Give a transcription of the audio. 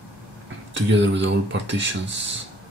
Together with all partitions.